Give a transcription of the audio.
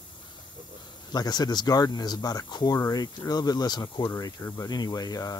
Like I said, this garden is about a quarter acre, a little bit less than a quarter acre, but anyway,